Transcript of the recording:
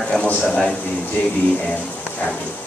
Kamo sa life ni JB and Kathy.